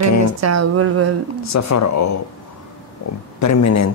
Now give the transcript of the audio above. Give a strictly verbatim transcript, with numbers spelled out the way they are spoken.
Dareemaysaa welwel. Safar oo permanent.